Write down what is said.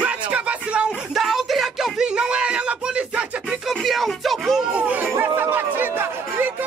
Prática vacilão, da aldeia que eu vim, não é anabolizante, é tricampeão, seu burro. Nessa batida, tricampeão.